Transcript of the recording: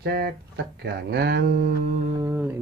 Cek tegangan.